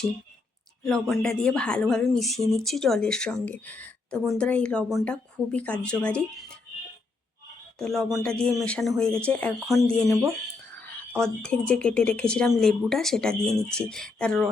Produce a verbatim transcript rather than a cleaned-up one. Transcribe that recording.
লবণটা দিয়ে ভালোভাবে মিশিয়ে নিচ্ছি জলের সঙ্গে। তো বন্ধুরা, এই লবণটা খুবই কার্যকারী। তো লবণটা দিয়ে মেশানো হয়ে গেছে। এখন দিয়ে নেব অর্ধেক যে কেটে রেখেছিলাম লেবুটা, সেটা দিয়ে নিচ্ছি তার।